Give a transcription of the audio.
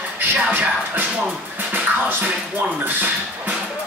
Shout out as one cosmic oneness.